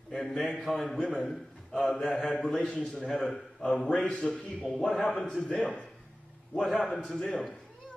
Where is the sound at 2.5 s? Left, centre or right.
Left.